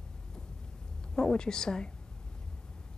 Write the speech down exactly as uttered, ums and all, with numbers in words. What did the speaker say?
What would you say?